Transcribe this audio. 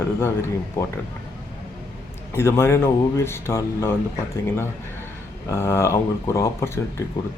அதுதான் very important. இது மாதிரியான ஓவியர் ஸ்டாலில் வந்து பார்த்திங்கன்னா அவங்களுக்கு ஒரு ஆப்பர்ச்சுனிட்டி கொடுத்து.